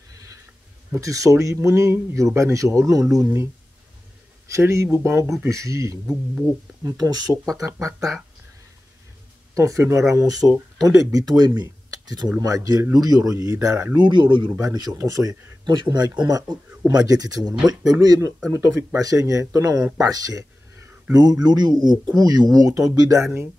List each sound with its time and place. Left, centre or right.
0.9 s speech: right
4.5 s speech: right
7.0 s speech: right
7.5 s speech: right
9.6 s speech: right
13.9 s speech: right
14.6 s speech: right
15.0 s speech: right